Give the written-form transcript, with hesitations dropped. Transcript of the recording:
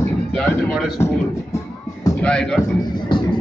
Gayatri model school, Raigad.